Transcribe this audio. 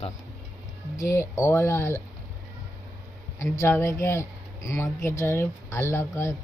जे overall अंसारे के मक्के शरीफ अल्लाह का।